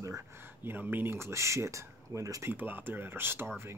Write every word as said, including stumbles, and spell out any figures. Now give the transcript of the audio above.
Their, you know, meaningless shit when there's people out there that are starving.